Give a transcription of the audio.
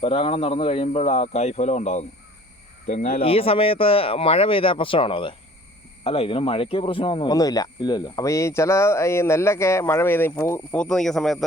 പരാഗണം നടന്നു കഴിയുമ്പോൾ ആ കായ്ഫലം ഉണ്ടാകുന്നു തെങ്ങാല. ഈ സമയത്ത് മഴ പെയ്ത പ്രശ്നമാണോ അത്? അല്ല, ഇതിന് മഴയ്ക്ക് പ്രശ്നമൊന്നുമില്ല. ഒന്നുമില്ല. ഇല്ലല്ലോ. അപ്പോൾ ഈ ചില ഈ നെല്ലൊക്കെ മഴ പെയ്ത് പൂത്ത് നിൽക്കുന്ന സമയത്ത്.